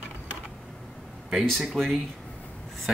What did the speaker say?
Basically,